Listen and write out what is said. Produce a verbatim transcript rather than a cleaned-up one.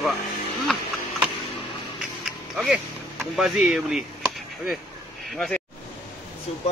Pak. Hmm. Okey, membazir beli. Okey. Terima kasih.